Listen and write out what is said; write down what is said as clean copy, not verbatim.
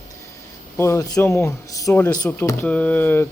По цьому Солісу тут.